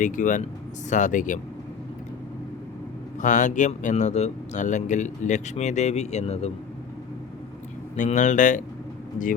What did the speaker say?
ക്കുവാൻ സാധിക്കും. ഭാഗ്യം എന്നത് അല്ലെങ്കിൽ ലക്ഷ്മി ദേവി എന്നതും നിങ്ങളുടെ.